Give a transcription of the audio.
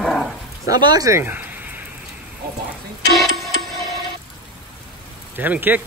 It's not boxing. Oh, boxing? You haven't kicked.